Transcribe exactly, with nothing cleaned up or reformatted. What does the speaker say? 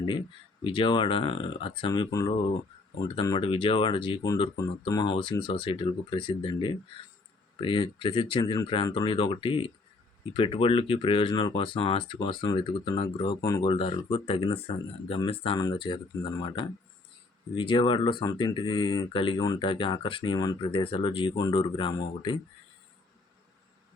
విజయవాడ అతి సమీపంలో ఉంటుందన్నమాట. విజయవాడ జీ కొండూరు కొన్ని ఉత్తమ హౌసింగ్ సొసైటీలకు ప్రసిద్ధి అండి. ప్రసిద్ధి చెందిన ప్రాంతంలో ఇది ఒకటి. ఈ పెట్టుబడులకి ప్రయోజనాల కోసం, ఆస్తి కోసం వెతుకుతున్న గృహ కొనుగోలుదారులకు తగిన గమ్యస్థానంగా చేరుతుందన్నమాట. విజయవాడలో సొంత ఇంటికి కలిగి ఉండటానికి ఆకర్షణీయమైన ప్రదేశాల్లో జీ కొండూరు గ్రామం ఒకటి.